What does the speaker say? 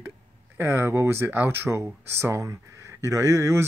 what was it, outro song. You know, it was.